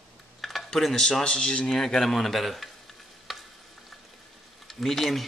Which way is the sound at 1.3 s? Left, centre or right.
Left.